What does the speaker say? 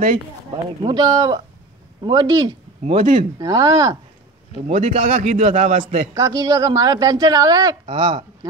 नहीं। હું તો મોદી. મોદી? હા. तो मोदी का का कीधो था वास्ते? का कीधो કે મારા પેન્શન આવે. હા.